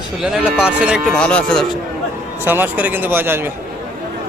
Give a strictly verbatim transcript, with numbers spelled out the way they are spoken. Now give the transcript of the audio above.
শুনলেন, এগুলো পার্সেন্ট একটু ভালো আছে দর্শক, ছ মাস করে কিন্তু বয়স আসবে।